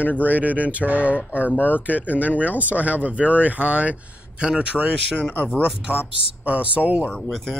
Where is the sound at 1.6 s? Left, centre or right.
Left.